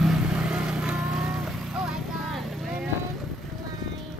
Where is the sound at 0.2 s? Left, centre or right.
Right.